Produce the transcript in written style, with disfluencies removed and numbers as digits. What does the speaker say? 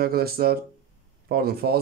Arkadaşlar. Pardon, fazla.